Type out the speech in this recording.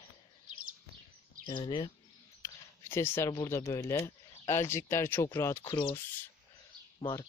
Yani vitesler burada böyle. Elcikler çok rahat, cross marka.